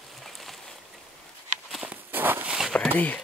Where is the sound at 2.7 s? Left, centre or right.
Left.